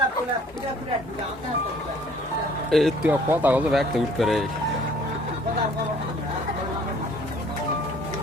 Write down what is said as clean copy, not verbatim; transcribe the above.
এই তুই কথা কথা ব্যাগতে উঠবে রে।